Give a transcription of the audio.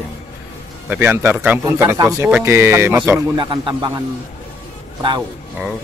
Tapi antar kampung transportasinya pakai motor? Menggunakan tambangan perahu. Oh.